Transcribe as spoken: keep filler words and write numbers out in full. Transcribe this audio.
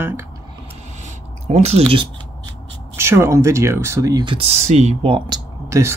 I wanted to just show it on video so that you could see what this